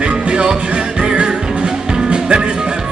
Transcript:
The auctioneer. Then his.